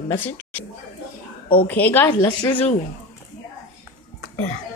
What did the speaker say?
Message. Okay, guys, let's resume.